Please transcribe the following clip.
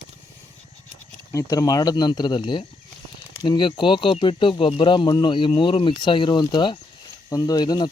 ಈ ಥರ ಮಾಡಿದ ನಂತರದಲ್ಲಿ ನಿಮಗೆ ಕೋಕೋಪಿಟ್ಟು, ಗೊಬ್ಬರ, ಮಣ್ಣು ಈ ಮೂರು ಮಿಕ್ಸ್ ಆಗಿರುವಂಥ ಒಂದು ಇದನ್ನು.